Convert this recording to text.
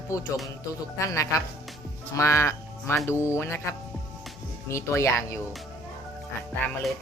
ผู้ชมทุกๆท่านนะครับ มาดูนะครับ มีตัวอย่างอยู่ อ่ะตามมาเลย